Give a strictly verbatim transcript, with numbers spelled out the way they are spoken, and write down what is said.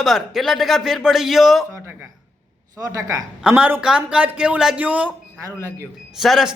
બરાબર. કેટલા ટકા ફેર પડી ગયો? સો ટકા, સો ટકા. અમારું કામકાજ કેવું લાગ્યું? સારું લાગ્યું. સરસ.